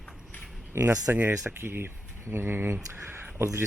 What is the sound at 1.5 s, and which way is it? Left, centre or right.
Speech, right.